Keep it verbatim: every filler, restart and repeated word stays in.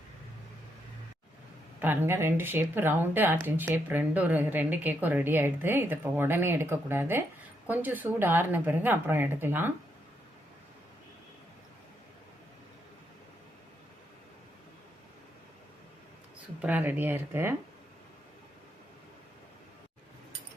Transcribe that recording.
பாருங்கள், ரெண்டு shape round ஆர்டின் shape ரெண்டும் ஒரு ரெண்டு கேக்கும் ரெடி ஆகிடுது. இதை இப்போ உடனே எடுக்கக்கூடாது, கொஞ்சம் சூடு ஆறின பிறகு அப்புறம் எடுக்கலாம். சூப்பராக ரெடியாக இருக்குது.